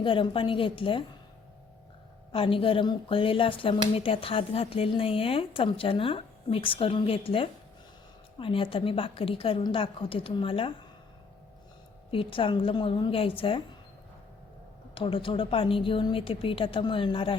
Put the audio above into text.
गरम पाणी घेतलं आहे. पाणी गरम उकळलेलं असल्यामुळे मी त्यात हात घातलेलं नाही आहे, चमच्यानं मिक्स करून घेतलं आहे. आणि आता मी भाकरी करून दाखवते तुम्हाला. पीठ चांगलं मळून घ्यायचं आहे. थोडं थोडं पाणी घेऊन मी ते पीठ आता मळणार आहे.